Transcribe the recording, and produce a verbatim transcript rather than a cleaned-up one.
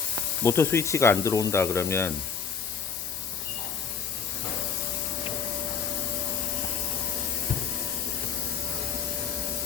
모터 스위치가 안 들어온다 그러면.